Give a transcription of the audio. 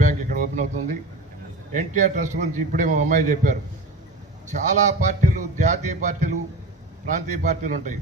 Bank ఇక్కడ open అవుతుంది. NTR trust గురించి ఇప్పుడే మా అమ్మాయి చెప్పారు. చాలా పార్టీలు, జాతీయ పార్టీలు, ప్రాంతీయ పార్టీలు ఉంటాయి.